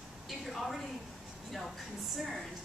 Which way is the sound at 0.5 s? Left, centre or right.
Centre.